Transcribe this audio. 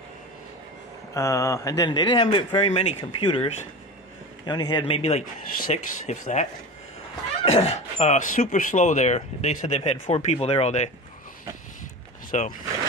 And then they didn't have very many computers. They only had maybe like 6, if that. Super slow there. They said they've had 4 people there all day. So.